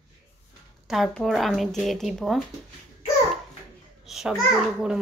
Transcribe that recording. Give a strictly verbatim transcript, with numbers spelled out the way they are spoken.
তারপর আমি দিয়ে দিব সবগুলো গুঁড়ো।